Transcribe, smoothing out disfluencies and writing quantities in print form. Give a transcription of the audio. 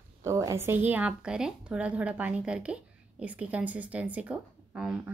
तो ऐसे ही आप करें, थोड़ा थोड़ा पानी करके इसकी कंसिस्टेंसी को।